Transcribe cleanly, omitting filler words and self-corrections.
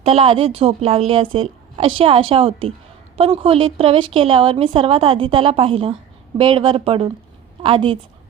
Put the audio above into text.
त्याला आधीच झोप लागली असेल अशी आशा होती. पण खोलीत प्रवेश केल्यावर मी सर्वात आधी त्याला पाहिलं, बेडवर पडून. आधीच.